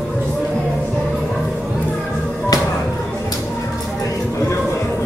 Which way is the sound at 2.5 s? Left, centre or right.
Left.